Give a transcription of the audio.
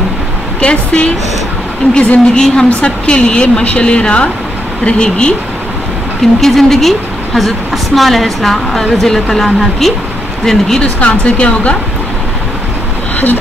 कैसे इनकी ज़िंदगी हम सब के लिए मशअल राह रहेगी? किनकी ज़िंदगी? हज़रत अस्मा रज़ी अल्लाह तआला अन्हा की ज़िंदगी। तो इसका आंसर क्या होगा? हज़रत।